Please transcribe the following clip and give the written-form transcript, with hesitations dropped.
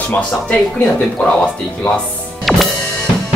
しました。じゃあゆっくりなテンポから合わせていきます。